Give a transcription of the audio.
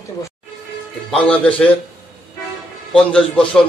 বাংলাদেশের 50 বছর।